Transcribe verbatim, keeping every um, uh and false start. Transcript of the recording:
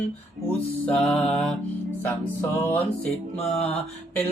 อุตสาห์สั่งสอนศิษย์มาเป็น